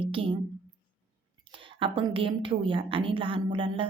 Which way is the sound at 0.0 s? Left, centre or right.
Right.